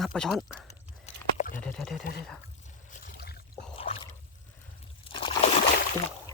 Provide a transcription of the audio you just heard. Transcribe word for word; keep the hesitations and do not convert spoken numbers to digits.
ครับปลาช่อน เดี๋ยวเดี๋ยวเดี๋ยวเดี๋ยวเดี๋ยว โอ้